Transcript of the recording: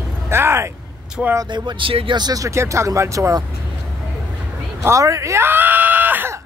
All right, Twirl. Your sister kept talking about it, Twirl. All right, yeah!